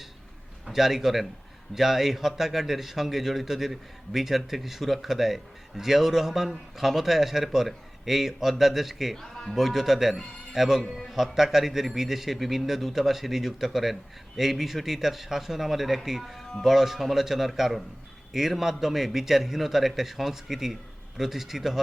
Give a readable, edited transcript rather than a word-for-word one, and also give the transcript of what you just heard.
জারি করেন, যা এই হত্যাকাণ্ডের সঙ্গে জড়িতদের বিচার থেকে সুরক্ষা দেয়। জিয়াউর রহমান ক্ষমতায় আসার পর এই অধ্যাদেশকে বৈধতা দেন এবং হত্যাকারীদের বিদেশে বিভিন্ন দূতাবাসে নিযুক্ত করেন। এই বিষয়টি তার শাসন আমলের একটি বড় সমালোচনার কারণ। এর মাধ্যমে বিচারহীনতার একটা সংস্কৃতি প্রতিষ্ঠিত হয়।